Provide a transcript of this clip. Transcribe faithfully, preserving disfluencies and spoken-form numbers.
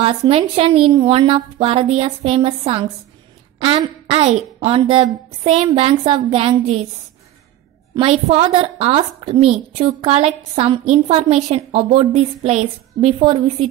Was mentioned in one of Bharatiyar's famous songs, Am I on the same banks of Ganges? My father asked me to collect some information about this place before visiting.